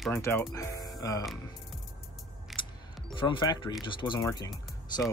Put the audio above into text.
Burnt out from factory, just wasn't working. So